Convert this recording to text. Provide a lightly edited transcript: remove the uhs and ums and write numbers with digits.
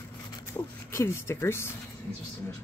Oh, kitty stickers. These are so much.